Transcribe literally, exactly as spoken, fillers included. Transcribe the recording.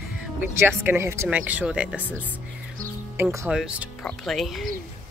We're just gonna have to make sure that this is enclosed properly.